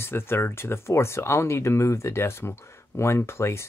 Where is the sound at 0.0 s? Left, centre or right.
Left.